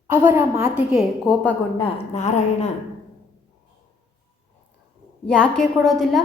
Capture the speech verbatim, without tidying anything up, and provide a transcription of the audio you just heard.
ಅವರ ಮಾತಿಗೆ ಕೋಪಗೊಂಡ ನಾರಾಯಣ, ಯಾಕೆ ಕೊಡೋದಿಲ್ಲ?